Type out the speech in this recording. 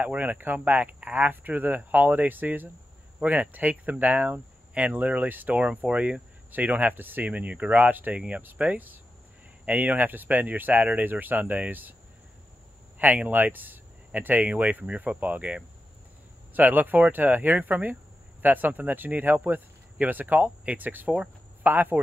We're going to come back after the holiday season. We're going to take them down and literally store them for you so you don't have to see them in your garage taking up space, and you don't have to spend your Saturdays or Sundays hanging lights and taking away from your football game. So I look forward to hearing from you. If that's something that you need help with, give us a call, 864-546.